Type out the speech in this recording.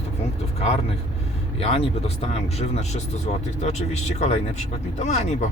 Punktów karnych. Ja niby dostałem grzywnę 300 zł. To oczywiście kolejny przykład mitomanii, bo